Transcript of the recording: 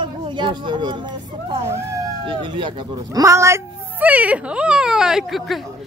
Могу, я сухая. Илья, который... Молодцы! Ой, какой...